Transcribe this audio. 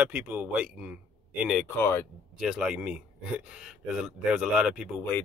People waiting in their car just like me. There's a lot of people waiting.